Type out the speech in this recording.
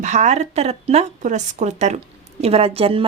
ಭಾರತ ರತ್ನ ಪುರಸ್ಕೃತರು. ಇವರ ಜನ್ಮ.